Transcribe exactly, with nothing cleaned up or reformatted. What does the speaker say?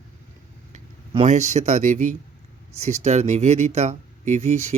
Mahasweta Devi, sister Nivedita, PV.